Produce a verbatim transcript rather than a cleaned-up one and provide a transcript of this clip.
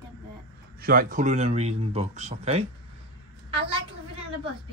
You like colouring and reading books, okay? I like living in a bus.